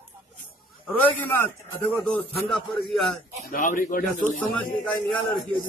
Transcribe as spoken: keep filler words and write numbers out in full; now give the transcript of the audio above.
रोएगी मत। देखो दोस्त, ठंडा पड़ गया है, सोच समझ के कहीं नया लड़की है।